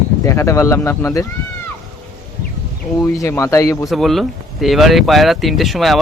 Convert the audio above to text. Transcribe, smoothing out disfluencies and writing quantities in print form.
দেখাতে পারলাম না আপনাদের, ওই যে মাথায় গিয়ে বসে পড়লো। তো এবার এই পায়রা 3টের সময় আবার।